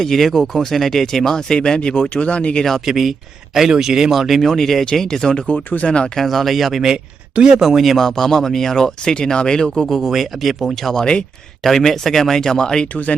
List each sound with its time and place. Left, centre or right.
0.0 s speech: centre; by 2.6 s left
2.8 s speech: centre
5.5 s speech: left
6.1 s speech: centre
10.1 s speech: centre
10.9 s speech: left
11.6 s speech: centre